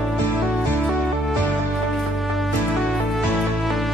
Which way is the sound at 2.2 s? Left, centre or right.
Centre.